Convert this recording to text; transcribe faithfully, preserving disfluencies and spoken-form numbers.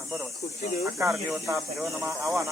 बरोबर. आकार देवताभ्यो नमः. आवाहन.